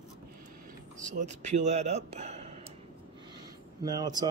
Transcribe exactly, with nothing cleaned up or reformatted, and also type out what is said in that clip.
So let's peel that up. Now it's